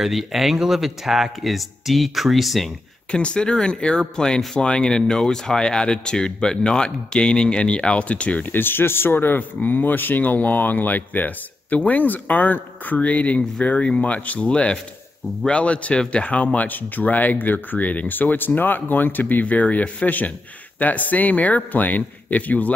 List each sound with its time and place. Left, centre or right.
0.0 s speech: centre
3.1 s speech: left
8.5 s speech: left
16.5 s speech: left